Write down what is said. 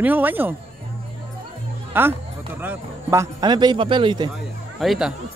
¿El mismo baño? ¿Ah? Otro rato. Va, ahí me pedí papel, ¿oíste? Vaya. Ahorita.